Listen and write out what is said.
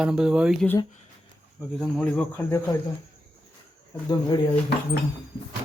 બધું આવી ગયું છે. બાકી તમને ઓલી વખાણ દેખાય તો એકદમ રેડી આવી ગયું છે બધું.